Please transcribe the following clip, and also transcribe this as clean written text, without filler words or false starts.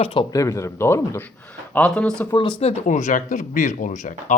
Toplayabilirim. Doğru mudur? 6'nın sıfırlısı ne olacaktır? 1 olacak.